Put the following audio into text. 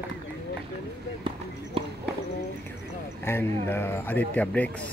And Aditya breaks.